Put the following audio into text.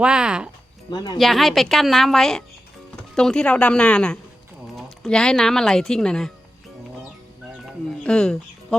ว่า อยากให้ไปกั้นน้ำไว้ ตรงที่เราดำนาน่ะ อ๋อ อย่าให้น้ำมันไหลทิ้งนะนะ อ๋อได้ได้ เออเพราะ